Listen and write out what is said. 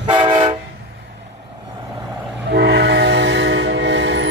(no speech)